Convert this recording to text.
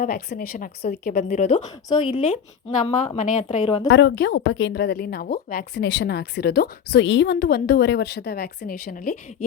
Vaccination ಹಾಕ್ಸೋದಕ್ಕೆ ಬಂದಿರೋದು. So ಇಲ್ಲಿ ನಮ್ಮ ಮನೆ ಹತ್ರ ಇರುವಂಥ ಆರೋಗ್ಯ ಉಪಕೇಂದ್ರದಲ್ಲಿ ನಾವು ವ್ಯಾಕ್ಸಿನೇಷನ್ ಹಾಕ್ಸಿರೋದು. ಸೊ ಈ ಒಂದು 1.5 ವರ್ಷದ ವ್ಯಾಕ್ಸಿನೇಷನಲ್ಲಿ.